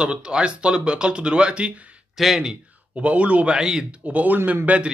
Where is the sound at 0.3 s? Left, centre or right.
Right.